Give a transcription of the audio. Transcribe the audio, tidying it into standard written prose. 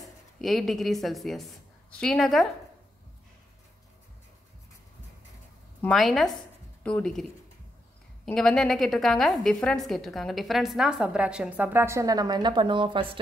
8 degree Celsius. Srinagar -2 degree. இங்கே வந்து என்ன கேட்டிருக்காங்க? டிஃப்ரென்ஸ் கேட்டிருக்காங்க. டிஃப்ரென்ஸ்னால் சப்ராக்ஷன். சப்ராக்ஷனில் நம்ம என்ன பண்ணுவோம்? ஃபஸ்ட்டு